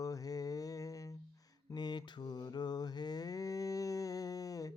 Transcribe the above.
হে, নিঠুর হে।